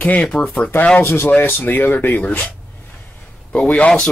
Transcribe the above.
camper for thousands less than the other dealers. But we also